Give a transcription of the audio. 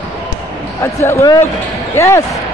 That's it, Luke. Yes!